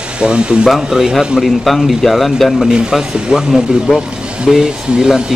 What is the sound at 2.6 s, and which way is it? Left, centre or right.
Speech, centre.